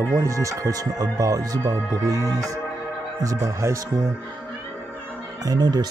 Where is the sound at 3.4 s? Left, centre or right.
Right.